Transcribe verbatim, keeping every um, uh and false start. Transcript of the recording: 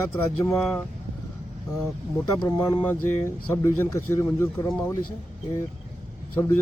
ગુજરાત રાજ્યમાં અ, મોટા પ્રમાણમાં જે સબ ડિવિઝન કચેરી મંજૂર કરવામાં આવેલી છે, એ સબ ડિવિઝન.